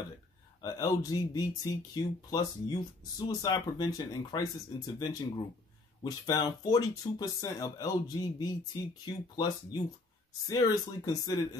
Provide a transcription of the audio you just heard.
A LGBTQ plus youth suicide prevention and crisis intervention group, which found 42% of LGBTQ plus youth seriously considered